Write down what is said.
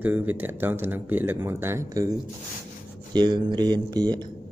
គឺវាតាក់ទងទៅនឹងពាក្យលើកមុនដែរគឺយើងរៀនពាក្យ។